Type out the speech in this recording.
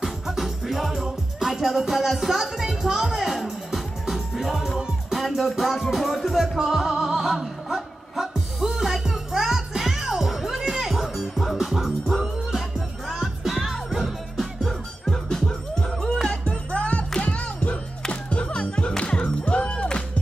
I tell the fella, start the name calling. And the brats report to the call. Who let the brats out? Who did it? Who let the brats out? Who let the brats out? Woo!